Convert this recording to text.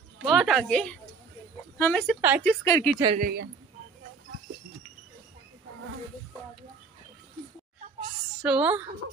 बहुत आगे हम ऐसे पैचेस करके चल रही हैं। सो।